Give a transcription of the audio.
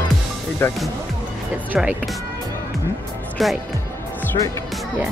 Hey, Ducky. It's Drake. Hmm? It's Drake. It's Drake? Yeah.